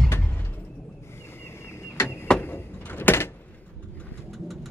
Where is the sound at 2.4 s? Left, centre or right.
Left.